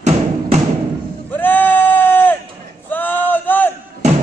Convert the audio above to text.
Parade सावधान.